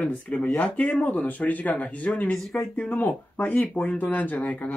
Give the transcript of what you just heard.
んですけれども、夜景モードの処理時間が非常に短いっていうのも、いいポイントなんじゃないかな。